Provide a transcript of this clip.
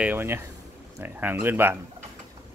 Các bác nhé. Đấy, hàng nguyên bản.